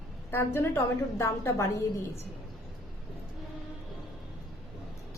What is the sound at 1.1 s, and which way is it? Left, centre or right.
Speech, left.